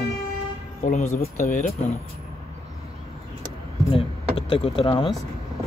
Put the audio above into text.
Qo'limizni bitta berib, mana shunday bitta ko'taramiz.